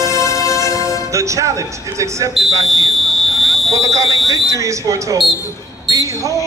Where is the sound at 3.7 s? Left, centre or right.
Right.